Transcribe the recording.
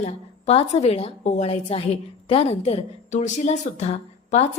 5 वेळा ओवाळायचं आहे. त्यानंतर तुळशीला सुद्धा 5.